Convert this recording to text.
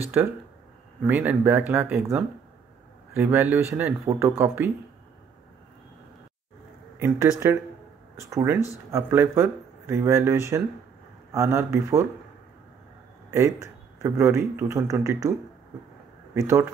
Semester main and backlog exam, revaluation and photocopy. Interested students apply for revaluation on or before 8th February 2022 without.